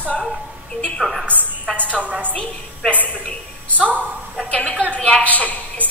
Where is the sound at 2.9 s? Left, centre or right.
Left.